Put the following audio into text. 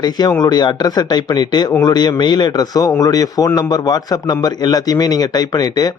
கடைசியாக உங்களுடைய அட்ரஸை டைப் பண்ணிட்டு உங்களுடைய மெயில் அட்ரஸும் உங்களுடைய phone number, WhatsApp number எல்லாத்தையுமே நீங்கள் டைப் பண்ணிட்டு.